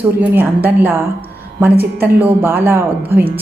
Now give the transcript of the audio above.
సూర్యుని అందంలా మన చిత్తంలో బాల ఉద్భవించింది.